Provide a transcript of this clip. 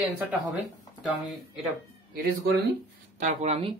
অ্যান্সারটা হবে। তো আমি এটা এরেজ করে নিই, তারপর আমি।